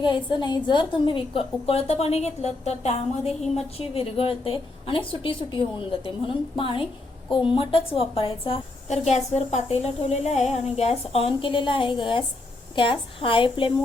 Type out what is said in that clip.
घ्यायचं नाही. जर तुम्ही उकळतं पाणी घेतलं तर त्यामध्ये ही मच्छी विरघळते आणि सुटी सुटी होऊन जाते, म्हणून पाणी कोमटच वापरायचं. तर गॅसवर पातेलं ठेवलेलं आहे आणि गॅस ऑन केलेला आहे. Gas high flame.